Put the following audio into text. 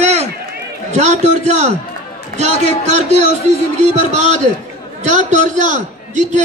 جا ٹر جا، جا کے کر دے اس دی زندگی برباد۔ جا ٹر جا جتھے۔